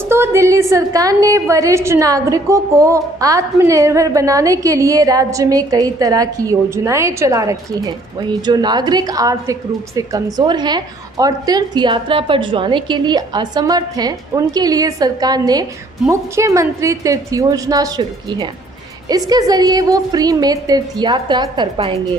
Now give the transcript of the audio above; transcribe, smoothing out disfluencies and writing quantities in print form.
दोस्तों, दिल्ली सरकार ने वरिष्ठ नागरिकों को आत्मनिर्भर बनाने के लिए राज्य में कई तरह की योजनाएं चला रखी हैं। वहीं जो नागरिक आर्थिक रूप से कमजोर हैं और तीर्थ यात्रा पर जाने के लिए असमर्थ हैं, उनके लिए सरकार ने मुख्यमंत्री तीर्थ योजना शुरू की है। इसके जरिए वो फ्री में तीर्थ यात्रा कर पाएंगे।